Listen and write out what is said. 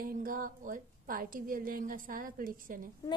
लहंगा और party wear lehenga सारा collection है।